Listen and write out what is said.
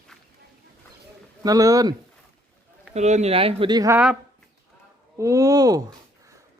นาเริน นาเรินอยู่ไหนสวัสดีครับ โอ้